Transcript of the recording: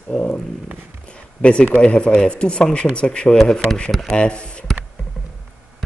Basically, I have two functions actually. I have function f.